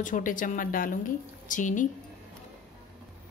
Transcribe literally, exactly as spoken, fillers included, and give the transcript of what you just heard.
छोटे चम्मच डालूंगी चीनी।